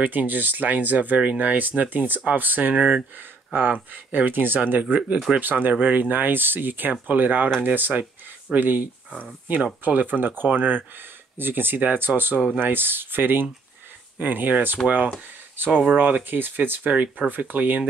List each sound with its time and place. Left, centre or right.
0.0 s speech: right
9.8 s speech: right